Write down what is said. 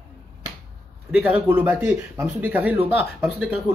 Dekare koloba te, bamosusu Dekare loba, bamosusu Dekare.